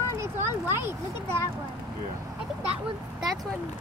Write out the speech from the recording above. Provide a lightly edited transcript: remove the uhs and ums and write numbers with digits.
It's all white. Look at that one. Yeah. I think that one, that's one.